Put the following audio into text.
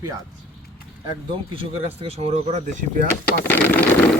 পেঁয়াজ, একদম কৃষকের কাছ থেকে সংগ্রহ করা দেশি পেঁয়াজ 5 কেজি।